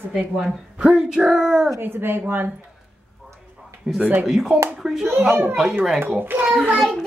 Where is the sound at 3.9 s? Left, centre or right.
Centre.